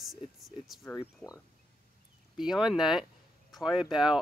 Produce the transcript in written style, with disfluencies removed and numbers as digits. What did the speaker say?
It's very poor. Beyond that, probably about